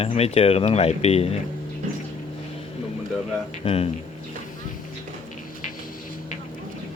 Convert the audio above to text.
ไม่เจอกันตั้งหลายปีเนี่ย หนุ่มเหมือนเดิมนะ อืม